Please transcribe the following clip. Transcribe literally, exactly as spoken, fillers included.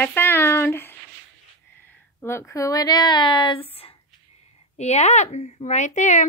I found. Look who it is. Yep, right there.